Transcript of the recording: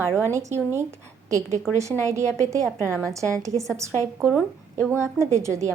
আরও অনেক unique cake decoration idea পেতে আপনারা আমার চ্যানেলটিকে সাবস্ক্রাইব করুন এবং আপনাদের যদি